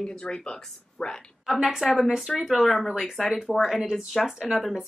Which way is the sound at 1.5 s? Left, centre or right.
Centre.